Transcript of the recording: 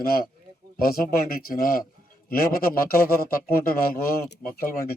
పసుపు పండించినా, లేకపోతే మక్కల ధర తక్కువ ఉంటే 4 రోజులు మక్కలు పండించినా.